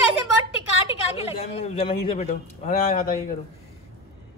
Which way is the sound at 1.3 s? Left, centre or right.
Left.